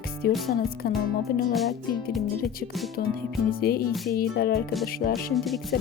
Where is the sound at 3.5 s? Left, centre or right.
Left.